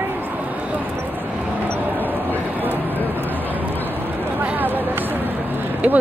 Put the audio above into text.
It was.